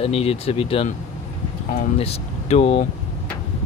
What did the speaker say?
Needed to be done on this door.